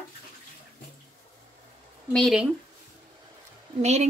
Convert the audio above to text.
Miren. Miren.